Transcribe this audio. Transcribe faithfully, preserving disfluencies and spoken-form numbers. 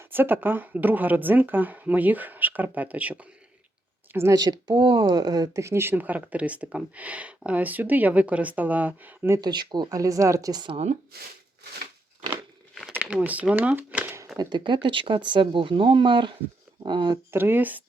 Це така друга родзинка моїх шкарпеточок. Значить, по технічним характеристикам. Сюди я використала ниточку Alize Artisan. Ось вона, етикеточка, це був номер